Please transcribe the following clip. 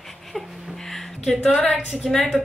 Και τώρα ξεκινάει το